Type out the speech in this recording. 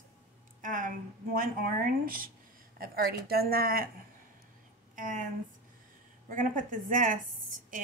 One orange. I've already done that. And we're going to put the zest.